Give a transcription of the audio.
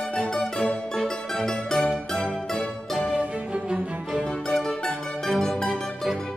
(no speech)